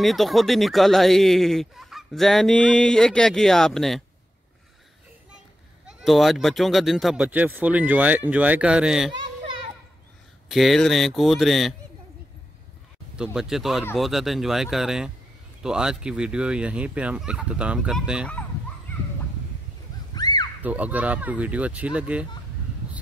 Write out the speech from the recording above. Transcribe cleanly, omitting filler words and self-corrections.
नहीं तो खुद ही निकल आई। जैनी ये क्या किया आपने? तो आज बच्चों का दिन था, बच्चे फुल एंजॉय कर रहे हैं, खेल रहे हैं, कूद रहे हैं। तो बच्चे तो आज बहुत ज़्यादा एंजॉय कर रहे हैं। तो आज की वीडियो यहीं पे हम इख्तिताम करते हैं। तो अगर आपको वीडियो अच्छी लगे।